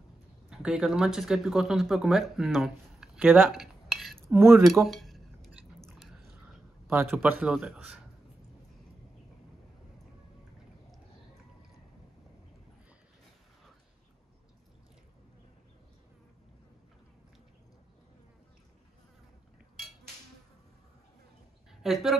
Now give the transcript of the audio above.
Ok, no manches, que picoso no se puede comer. No, queda muy rico para chuparse los dedos. Espero